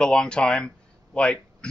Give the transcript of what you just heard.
A long time. Like,